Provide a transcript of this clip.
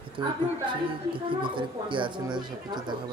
ভেতরে ঢুকছি, দেখি ভেতরে কি আছে না সব কিছু দেখাবো।